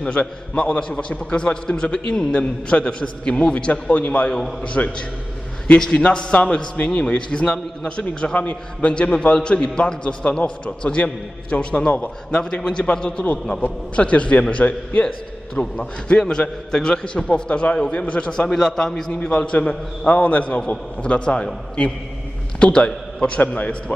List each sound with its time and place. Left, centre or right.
0.0 s a man's voice: left
4.4 s a man's voice: centre
15.6 s a man's voice: centre
19.2 s a man's voice: left
20.1 s a man's voice: left